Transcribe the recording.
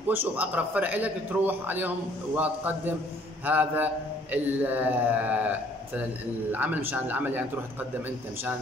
وشوف أقرب فرع لك تروح عليهم وتقدم هذا مثلا العمل، مشان العمل يعني تروح تقدم انت مشان.